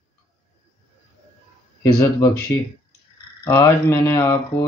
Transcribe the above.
इज़्ज़त बख्शी। आज मैंने आपको।